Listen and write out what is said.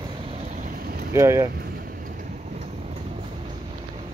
Yeah.